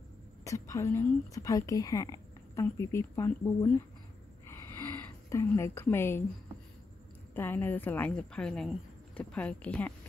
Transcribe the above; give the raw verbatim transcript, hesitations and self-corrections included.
សៀវភៅហ្នឹងសៀវភៅគេហាក់តាំងពីពីរពាន់បួនតាំងនៅក្មេងតែនៅស្រឡាញ់សៀវភៅហ្នឹងសៀវភៅគេហាក់។